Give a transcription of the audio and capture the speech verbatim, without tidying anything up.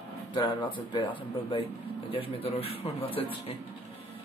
Teda dvacet pět, já jsem blbej. Teď až mi to došlo, dvacet tři.